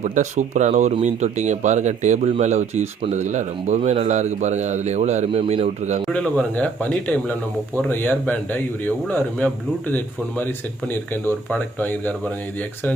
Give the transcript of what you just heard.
பட்ட சூப்பரான ஒரு மீன் தொட்டிங்க. பாருங்கள், டேபிள் மேலே வச்சு யூஸ் பண்ணதுக்குலாம் ரொம்பவுமே நல்லா இருக்குது. பாருங்கள், அதில் எவ்வளோ அருமையாக மீனை விட்டுருக்காங்க. வீடியோவில் பாருங்கள், பனி டைமில் நம்ம போடுற ஏர் பேண்டை இவர் எவ்வளோ அருமையாக ப்ளூடூத் ஹெட்ஃபோன் மாதிரி செட் பண்ணியிருக்க இந்த ஒரு ப்ராடக்ட் வாங்கியிருக்காரு பாருங்கள். இது எக்ஸலன்ட்.